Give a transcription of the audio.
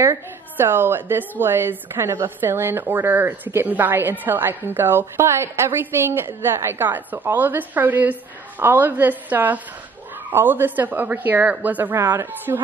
So this was kind of a fill-in order to get me by until I can go. But everything that I got, so all of this produce, all of this stuff, all of this stuff over here was around